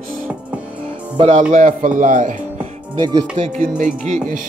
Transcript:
But I laugh a lot. Niggas thinking they getting.